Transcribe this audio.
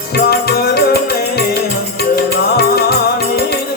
સાગર ને હંસલા નીર.